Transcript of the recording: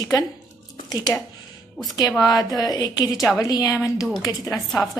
Chicken, ठीक है। उसके बाद 1 केजी चावल लिए हैं मैंने धो के अच्छी तरह साफ़।